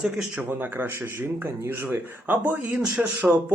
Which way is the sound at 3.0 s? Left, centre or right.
Centre.